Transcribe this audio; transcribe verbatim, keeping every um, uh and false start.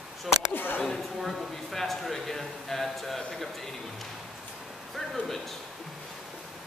So I'll start in four, it will be faster again at uh, pick up to eighty-one. Third movement.